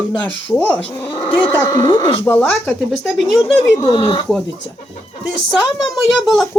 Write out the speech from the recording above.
На що ж? Ти так любиш балакати, без тебе ні одне відео не обходиться. Ти сама моя балакуча.